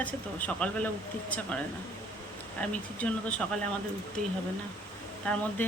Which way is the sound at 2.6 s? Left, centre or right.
Centre.